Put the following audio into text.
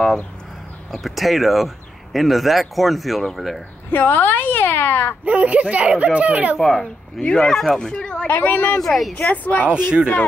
A potato into that cornfield over there. Oh yeah! I think it'll go pretty far. You guys help me. Shoot it like I remember, just like I'll shoot it.